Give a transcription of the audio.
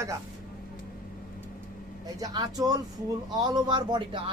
টাকা। এই যে আঁচল ফুল অল ওভার বডিটা।